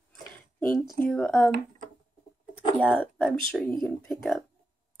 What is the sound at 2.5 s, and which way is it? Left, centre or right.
Speech, centre.